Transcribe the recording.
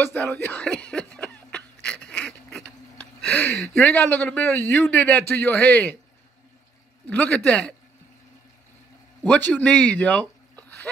What's that on your head? You ain't got to look in the mirror. You did that to your head. Look at that. What you need, yo?